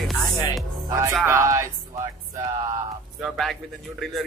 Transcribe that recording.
Hi guys. What's up? Guys, what's up? We are back with a new trailer.